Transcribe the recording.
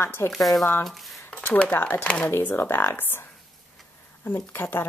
Not take very long to whip out a ton of these little bags. I'm going to cut that.